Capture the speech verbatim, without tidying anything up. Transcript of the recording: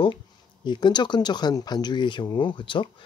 이 끈적끈적한 반죽의 경우, 그쵸?